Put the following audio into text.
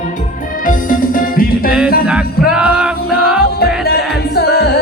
พี่เป็นนักร้องน้องเป็นแดนเซอ